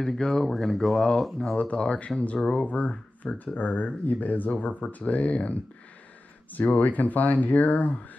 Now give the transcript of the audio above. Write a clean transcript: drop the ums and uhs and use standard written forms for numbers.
To go. We're going to go out now that the auctions are over or eBay is over for today, and see what we can find here.